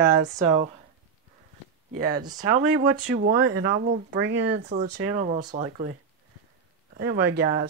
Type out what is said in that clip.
Guys, so yeah, just tell me what you want and I will bring it into the channel most likely. Anyway, guys.